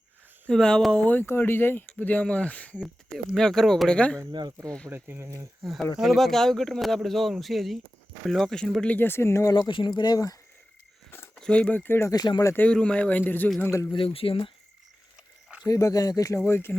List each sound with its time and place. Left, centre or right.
0.4 s speech: centre
3.1 s speech: centre
4.3 s speech: right
4.9 s speech: right
6.0 s speech: centre
9.0 s speech: left
9.6 s speech: left
11.3 s speech: centre; by 12.1 s left
12.1 s speech: left
12.5 s speech: centre
13.6 s speech: left
13.9 s speech: left
15.6 s speech: left
16.5 s speech: left